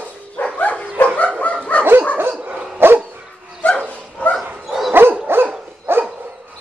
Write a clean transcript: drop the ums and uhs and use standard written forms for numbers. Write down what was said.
(no speech)